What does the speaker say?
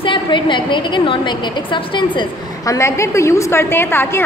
Separate magnetic and non magnetic substances. हम magnet को use करते हैं ताकि।